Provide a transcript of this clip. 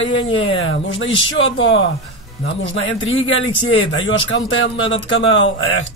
Настроение. Нужно еще одно. Нам нужна интрига, Алексей. Даешь контент на этот канал. Эх,